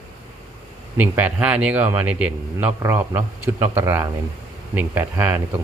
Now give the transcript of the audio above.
185 นี้ก็มาในเด่นนอกรอบเนาะชุดนอกตารางเนี่ย185นี่ตรง